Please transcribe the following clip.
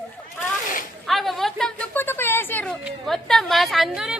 అగో మొత్తం తుక్కు తుక్కు చేసిర్రు. మొత్తం మా సందుని.